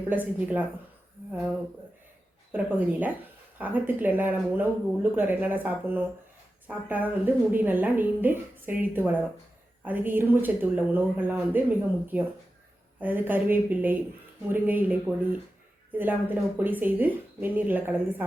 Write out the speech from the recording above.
போல் செஞ்சுக்கலாம். புறப்பகுதியில் அகத்துக்குள்ள என்ன நம்ம உணவுக்கு உள்ளுக்குள்ளார என்னென்ன சாப்பிட்ணும், சாப்பிட்டா தான் வந்து முடி நல்லா நீண்டு செழித்து வளரும். அதுக்கு இரும்புச்சத்து உள்ள உணவுகள்லாம் வந்து மிக முக்கியம். அதாவது கருவேப்பிள்ளை, முருங்கை இலை பொடி, இதெல்லாம் வந்து நம்ம பொடி செய்து வெந்நீரில் கலந்து.